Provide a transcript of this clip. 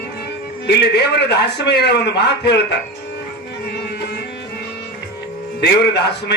ಇಲ್ಲಿ ದೇವರ ದಾಸಮಯ್ಯನ ಒಂದು ಮಾತು ಹೇಳ್ತಾರೆ. ದೇವರ ದಾಸಮಯ.